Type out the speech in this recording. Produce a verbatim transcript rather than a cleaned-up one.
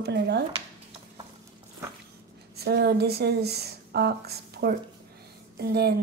Open it up. So this is aux port, and then.